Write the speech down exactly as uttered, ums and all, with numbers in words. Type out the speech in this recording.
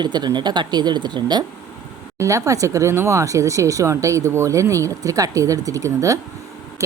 എടുത്തിട്ടുണ്ട് കേട്ടോ, കട്ട് ചെയ്തെടുത്തിട്ടുണ്ട്. എല്ലാ പച്ചക്കറിയും ഒന്ന് വാഷ് ചെയ്ത ശേഷമാണ് ഇതുപോലെ നീളത്തിൽ കട്ട് ചെയ്തെടുത്തിരിക്കുന്നത്.